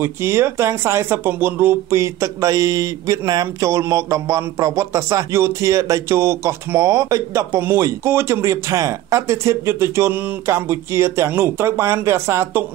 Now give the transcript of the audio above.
ជាទាំង49រូបពីទឹកដីវៀតណាមចូលមកតំបន់ប្រវត្តិសាស្ត្រយោធាតេជោកោះថ្ម X16។ គួរជម្រាបថា អដ្ឋិធាតុយុទ្ធជនកម្ពុជាទាំងនោះត្រូវបានរក្សាទុក។